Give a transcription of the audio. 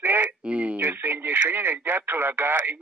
Iryo sengesho nyine ryaturaga.